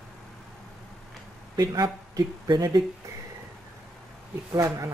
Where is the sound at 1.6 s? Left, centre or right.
Right.